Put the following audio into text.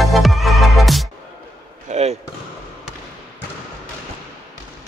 Hey.